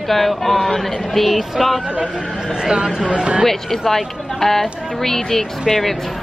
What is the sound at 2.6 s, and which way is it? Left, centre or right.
Speech, centre.